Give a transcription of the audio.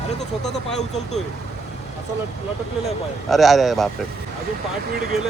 अरे, तो स्वतःचा पाय उचलतोय, असा लटकलेला आहे पाय. अरे अरे बापरे. अजून पाठ वीट गेले.